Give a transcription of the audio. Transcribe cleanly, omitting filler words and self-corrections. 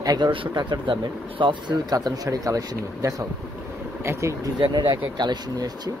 1100 টাকার দামের soft silk কাতান শাড়ি কালেকশন নিয়ে। দেখাও, এক এক ডিজাইনের এক এক কালেকশন নিয়ে এসেছি।